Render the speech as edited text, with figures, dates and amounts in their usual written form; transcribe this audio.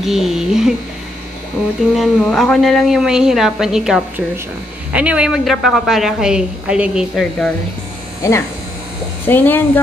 Oh, tingnan mo. Ako na lang yung mahihirapan i-capture siya. Anyway, mag-drop ako para kay Alligator Gar. Ayan na. So, yun na yan.